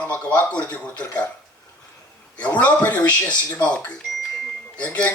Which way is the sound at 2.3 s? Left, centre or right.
Left.